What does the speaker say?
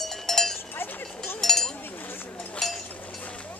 I think it's cool.